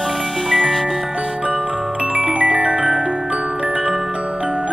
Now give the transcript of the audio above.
(no speech)